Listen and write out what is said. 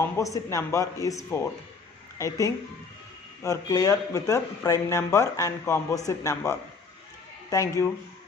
Composite number is 4. I think you are clear with the prime number and composite number. Thank you.